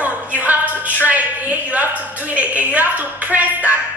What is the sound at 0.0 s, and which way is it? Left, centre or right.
Music, right.